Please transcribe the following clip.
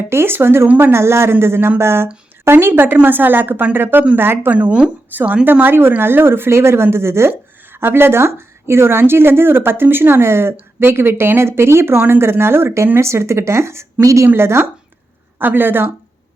Taste வந்து ரொம்ப நல்லா இருந்தது. நம்ம பன்னீர் பட்டர் மசாலாக்கு பண்ணுறப்ப நம்ம ஆட் பண்ணுவோம். ஸோ அந்த மாதிரி ஒரு நல்ல ஒரு ஃப்ளேவர் வந்தது இது. அவ்வளோதான். இது ஒரு 5லேருந்து ஒரு 10 நிமிஷம் நான் வேக விட்டேன். ஏன்னா இது பெரிய ப்ரானுங்கிறதுனால ஒரு 10 மினிட்ஸ் எடுத்துக்கிட்டேன். மீடியமில் தான். அவ்வளோதான்.